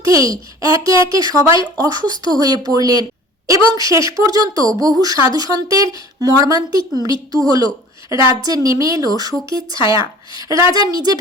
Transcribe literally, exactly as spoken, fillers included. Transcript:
মধ্যেই একে একে সবাই অসুস্থ হয়ে পড়লেন এবং শেষ পর্যন্ত বহু সাধুসন্তের মর্মান্তিক মৃত্যু হলো। রাজ্যে নেমে এলো শোকের ছায়া। রাজা নিজে।